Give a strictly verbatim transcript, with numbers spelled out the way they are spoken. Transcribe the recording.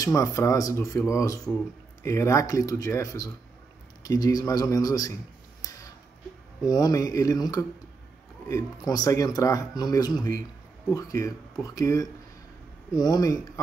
Uma frase do filósofo Heráclito de Éfeso que diz mais ou menos assim: o homem, ele nunca consegue entrar no mesmo rio. Por quê? Porque o homem,